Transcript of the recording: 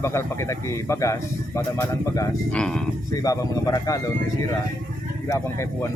Bakal pa kita ki bagas, bata mahal ang bagas. So iba pang mga barakalon, sira, iba pang kaipuhan.